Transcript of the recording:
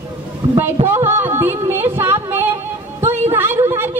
बैठो हो दिन में शाम में तो इधर उधर।